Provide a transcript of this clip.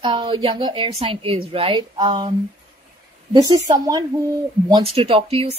younger air sign is, right? This is someone who wants to talk to you.